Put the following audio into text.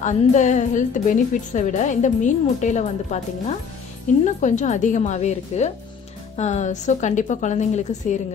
அந்த ஹெல்த் பெனிஃபிட்ஸை விட இந்த மீன் முட்டையில் வந்து பார்த்திங்கன்னா இன்னும் கொஞ்சம் அதிகமாகவே இருக்குது. ஸோ கண்டிப்பாக குழந்தைங்களுக்கு சேருங்க.